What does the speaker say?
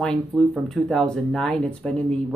Swine flu from 2009. It's been in the